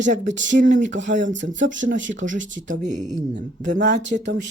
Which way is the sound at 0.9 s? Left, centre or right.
Right.